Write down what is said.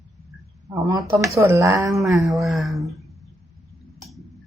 เอาหม้อต้มส่วนล่างมาวาง